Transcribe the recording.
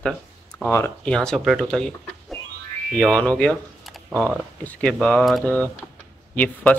और यहाँ से ऑपरेट होता है। ये ऑन हो गया और इसके बाद ये फर्स्ट।